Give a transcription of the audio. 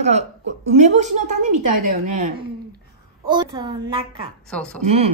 なんか梅干しの種みたいだよね。おと中。そうそう。うん。